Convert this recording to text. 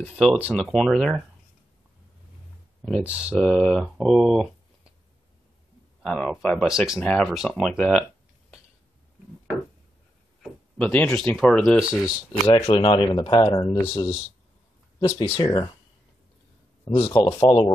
The fillets in the corner there. And it's, oh, I don't know, 5 by 6.5 or something like that. But the interesting part of this is actually not even the pattern. This is this piece here. And this is called a follower.